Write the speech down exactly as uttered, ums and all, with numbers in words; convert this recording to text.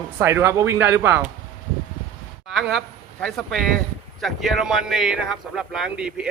ใส่ดูครับว่าวิ่งได้หรือเปล่า ล้างครับ ใช้สเปรย์จากเยอรมนีนะครับสำหรับล้าง D P S.